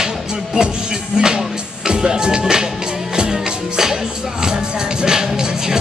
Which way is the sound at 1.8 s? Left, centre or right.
Right.